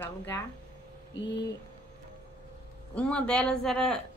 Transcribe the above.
Alugar. E uma delas era.